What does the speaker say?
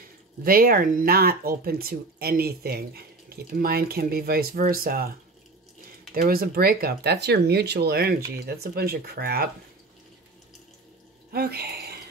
They are not open to anything. Keep in mind, can be vice versa. There was a breakup. That's your mutual energy. That's a bunch of crap. Okay.